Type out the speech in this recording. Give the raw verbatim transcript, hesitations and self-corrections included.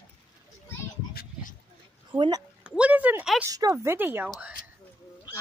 When, what is an extra video?